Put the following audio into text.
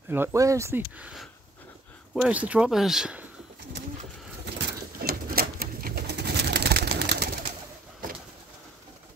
They're like, where's the droppers?